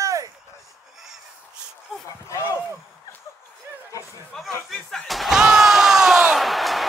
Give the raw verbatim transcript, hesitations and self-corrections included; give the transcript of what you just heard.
Oh!